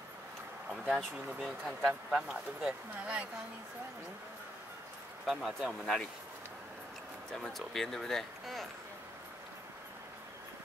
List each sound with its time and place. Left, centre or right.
0.7 s speech: centre
5.2 s speech: centre
7.3 s speech: centre